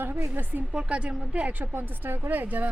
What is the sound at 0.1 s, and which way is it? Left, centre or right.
Speech, right.